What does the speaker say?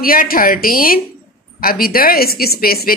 गया 13। अब इधर इसकी स्पेस।